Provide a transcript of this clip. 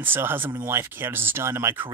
So husband and wife care, this is done in my career.